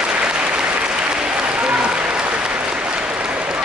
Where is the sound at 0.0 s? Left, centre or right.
Right.